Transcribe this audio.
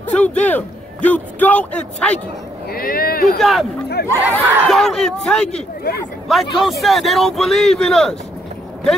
To them. You go and take it. Yeah. You got me? Go and take it. Like Coach said, they don't believe in us. They